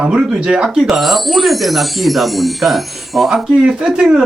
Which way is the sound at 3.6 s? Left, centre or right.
Centre.